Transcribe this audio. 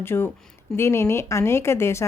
దీనిని అనేక దేశాలు.